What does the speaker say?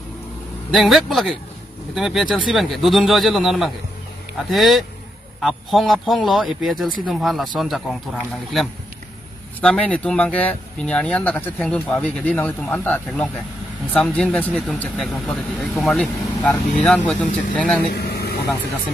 Dengvekpo lake. Itum APHLC abang ke dodun joijelo non abang ke. Athe aphong aphong lo APHLC atum aphan lason jakong thurham nangkeklem. Sitame netum abang ke pini arni anta kachethengdun pave ke di nanglitum anta theklong ke. Ingsamjin pensi netum chethekdun ko di. Ei komarli Karbi hijan ko itum chetheng nangne. Ko abang si jasemet.